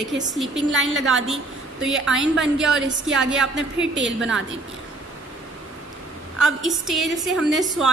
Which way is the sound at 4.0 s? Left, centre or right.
Right.